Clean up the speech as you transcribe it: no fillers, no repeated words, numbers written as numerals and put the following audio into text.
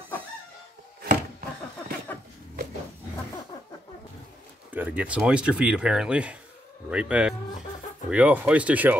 Gotta get some oyster feed apparently. Right back. Here we go, oyster shell.